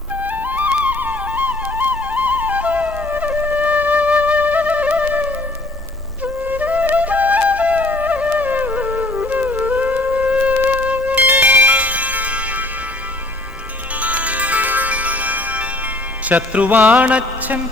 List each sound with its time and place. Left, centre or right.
0.2 s flute: right
14.0 s music: centre